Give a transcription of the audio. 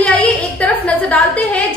आइए एक तरफ नजर डालते हैं।